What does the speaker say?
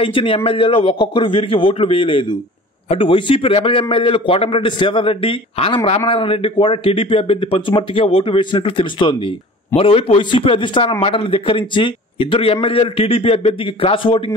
కేటాయించిన ఎమ్మెల్యేలో ఒక్కొక్కరు వీరికి ఓట్లు వేయలేదు. అటు వైసీపీ రెబల్ ఎమ్మెల్యేలు కోటంరెడ్డి శ్రీధర్ రెడ్డి, ఆనం రామనారాయణ రెడ్డి కూడా టీడీపీ అభ్యర్థి పంచుమర్తికే ఓటు వేసినట్లు తెలుస్తోంది. మరోవైపు వైసీపీ అధిష్టానం మాటలు ధిక్కరించి ఇద్దరు ఎమ్మెల్యేలు టీడీపీ అభ్యర్థికి క్రాస్ ఓటింగ్.